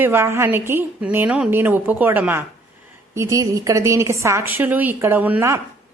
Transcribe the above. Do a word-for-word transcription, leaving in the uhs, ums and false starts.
వివాహానికి నేను నేను ఒప్పుకోవడమా? ఇది ఇక్కడ దీనికి సాక్షులు ఇక్కడ ఉన్న.